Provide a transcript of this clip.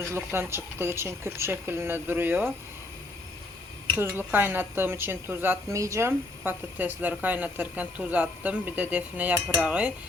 Buzluktan çıktığı için küp şeklinde duruyor. Tuzlu kaynattığım için tuz atmayacağım. Patatesleri kaynatırken tuz attım. Bir de defne yaprağı.